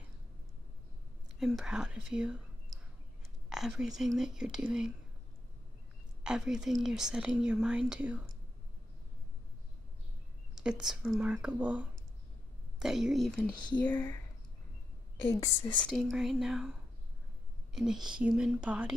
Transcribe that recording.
I'm proud of you. Everything that you're doing, everything you're setting your mind to. It's remarkable that you're even here, existing right now in a human body.